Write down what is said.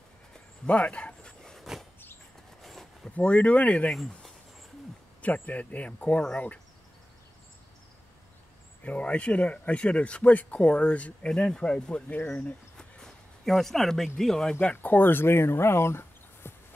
But before you do anything, check that damn core out. You know, I should have switched cores and then tried putting air in it. You know, it's not a big deal. I've got cores laying around.